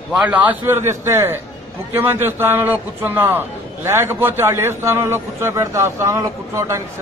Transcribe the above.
వాళ్ళు ఆశీర్వదిస్తే ముఖ్యమంత్రి స్థానంలో కూర్చుందాం, లేకపోతే వాళ్ళు ఏ స్థానంలో కూర్చోబెడితే ఆ స్థానంలో కూర్చోవడానికి.